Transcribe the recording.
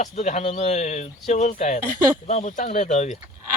असलं घाणं शेवल काय आता? ते बांबू चांगलं आहे हवी.